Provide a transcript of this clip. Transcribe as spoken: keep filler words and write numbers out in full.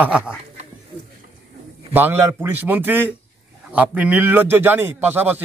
বাংলার পুলিশ মন্ত্রী, আপনি নির্লজ্জ জানি, পাশাপাশি।